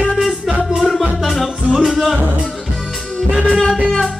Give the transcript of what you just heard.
De esta forma tan absurda, debería.